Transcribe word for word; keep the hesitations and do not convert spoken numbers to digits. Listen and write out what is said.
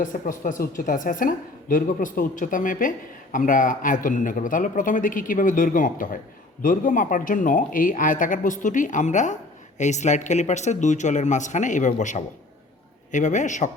আছে, প্রস্থ আছে, উচ্চতা আছে, আছে না? দৈর্ঘ্য, প্রস্থ, উচ্চতা মেপে আমরা আয়তন নির্ণয় করবো। তাহলে প্রথমে দেখি কীভাবে দৈর্ঘ্য মাপতে হয়। দৈর্ঘ্য মাপার জন্য এই আয়তাকার বস্তুটি আমরা এই স্লাইড ক্যালিপার্সের দুই চলের মাঝখানে এভাবে বসাবো, এইভাবে শক্ত।